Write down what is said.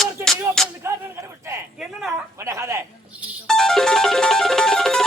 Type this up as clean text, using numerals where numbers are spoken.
காரணம் கண்டுபிடிச்சேன். என்னண்ணா? கொண்டாகாத.